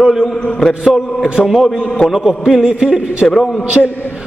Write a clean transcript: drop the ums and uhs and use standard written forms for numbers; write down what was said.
Petroleum, Repsol, ExxonMobil, ConocoPhillips, Phillips, Chevron, Shell.